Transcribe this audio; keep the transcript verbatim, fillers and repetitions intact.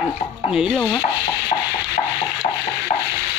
Nghỉ luôn á.